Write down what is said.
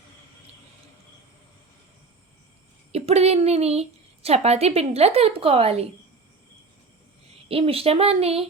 ఇప్పుడు దీనిని చపాతీ పిండిలో కలుపుకోవాలి. ఈ మిశ్రమాన్ని.